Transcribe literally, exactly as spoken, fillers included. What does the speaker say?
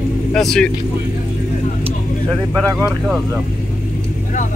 Eh sì, si libera qualcosa.